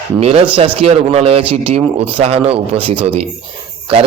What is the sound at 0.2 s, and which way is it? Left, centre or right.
A man's voice, centre.